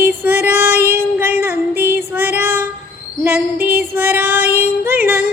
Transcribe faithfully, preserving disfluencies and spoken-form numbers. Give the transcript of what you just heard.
ஈஸ்வரா எங்கள் நந்தீஸ்வரா, நந்தீஸ்வரா எங்கள்.